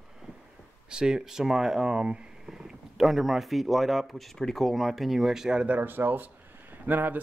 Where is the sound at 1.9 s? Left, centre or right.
Right.